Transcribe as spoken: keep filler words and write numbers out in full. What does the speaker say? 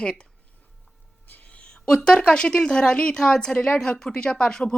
आहेत. उत्तर काशीतील धराली इथं आज झालेल्या ढगफुटीच्या पार्श्वभूमीवर.